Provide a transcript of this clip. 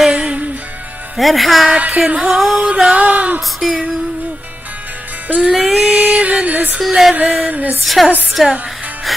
That I can hold on to. Believing this living is just a.